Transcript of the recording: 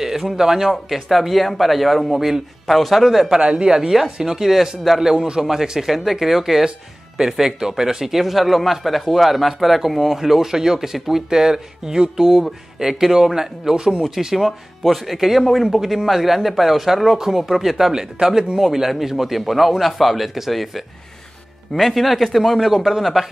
Es un tamaño que está bien para llevar un móvil, para usarlo para el día a día. Si no quieres darle un uso más exigente, creo que es perfecto, pero si quieres usarlo más para jugar, más para como lo uso yo, que si Twitter, YouTube, Chrome, lo uso muchísimo, pues quería un móvil un poquitín más grande para usarlo como propia tablet, tablet móvil al mismo tiempo, ¿no? Una phablet que se dice. Mencionar que este móvil me lo he comprado en una página